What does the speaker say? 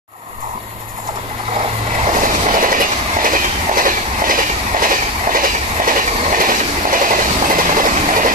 (no speech)